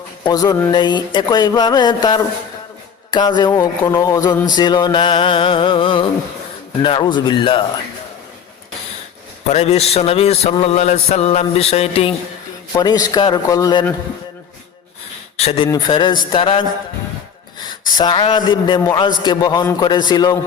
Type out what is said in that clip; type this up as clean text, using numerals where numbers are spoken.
ওজন নেই, একইভাবে তার কাজেও কোনো ওজন ছিল না। নাউজুবিল্লাহ। পরে বিশ্বনবী সাল্লাল্লাহু আলাইহি সাল্লাম বিষয়টি পরিষ্কার করলেন। সেদিন ফেরেশতারা সাআদ ইবনে মুআজকে বহন করেছিল।